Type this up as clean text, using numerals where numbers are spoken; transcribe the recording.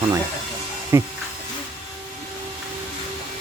หน่อย